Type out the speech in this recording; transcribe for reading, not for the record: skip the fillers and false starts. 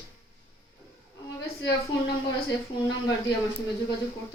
আমার কাছে phone number আছে, ফোন নাম্বার দিয়ে আমার সঙ্গে যোগাযোগ করতে।